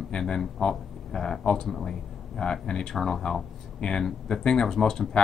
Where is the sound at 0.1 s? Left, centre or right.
Centre.